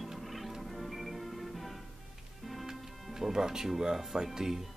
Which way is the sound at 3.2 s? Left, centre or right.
Centre.